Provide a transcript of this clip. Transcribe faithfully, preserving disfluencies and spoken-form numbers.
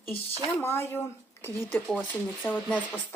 І ще маю квіти осені. Це одне з останніх.